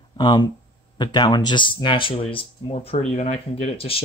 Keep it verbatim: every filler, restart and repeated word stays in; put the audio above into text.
Um, but that one just naturally is more pretty than I can get it to show.